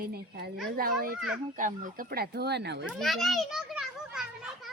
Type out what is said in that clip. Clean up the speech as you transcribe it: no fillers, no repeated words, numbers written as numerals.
નાખ્યા. આજ રજા હોય એટલે શું કામ હોય? કપડાં ધોવાના હોય, બીજું.